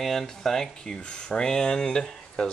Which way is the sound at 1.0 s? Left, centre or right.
Left.